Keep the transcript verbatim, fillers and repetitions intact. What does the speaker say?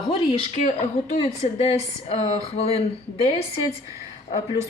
Горішки готуються десь е, хвилин десять, е, плюс.